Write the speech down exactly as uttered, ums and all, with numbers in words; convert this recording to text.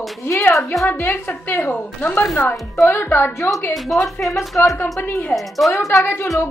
ये आप यहाँ देख सकते हो। नंबर नाइन, टोयोटा, जो कि एक बहुत famous car company है। टोयोटा का जो लोगो।